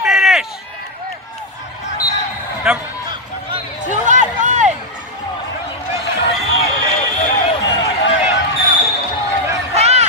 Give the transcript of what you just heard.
Finish! Now, 2 on 1.